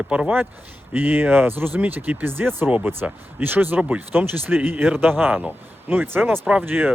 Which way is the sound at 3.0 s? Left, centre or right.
Right.